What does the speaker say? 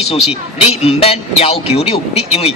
思是，你毋免要求你，因为。